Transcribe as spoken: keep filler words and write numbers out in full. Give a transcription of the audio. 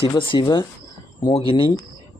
சிவ சிவ மோகினி.